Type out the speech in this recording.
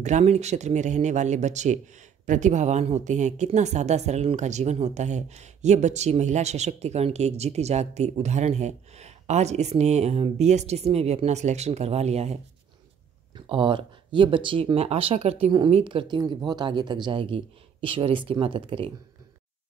ग्रामीण क्षेत्र में रहने वाले बच्चे प्रतिभावान होते हैं, कितना सादा सरल उनका जीवन होता है। ये बच्ची महिला सशक्तिकरण की एक जीती जागती उदाहरण है। आज इसने BSTC में भी अपना सिलेक्शन करवा लिया है और ये बच्ची, मैं आशा करती हूँ, उम्मीद करती हूँ कि बहुत आगे तक जाएगी। ईश्वर इसकी मदद करे।